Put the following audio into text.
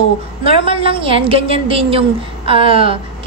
Normal lang yan, ganyan din yung